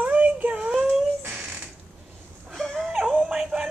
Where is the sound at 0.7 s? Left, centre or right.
Centre.